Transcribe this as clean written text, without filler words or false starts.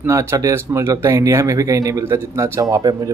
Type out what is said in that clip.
इतना अच्छा टेस्ट मुझे लगता है इंडिया में भी कहीं नहीं मिलता जितना अच्छा वहाँ पे मुझे।